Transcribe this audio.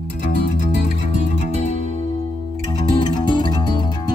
(no speech)